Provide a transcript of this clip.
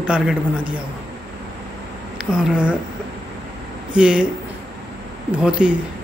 Target बना दिया हुआ। और ये बहुत ही।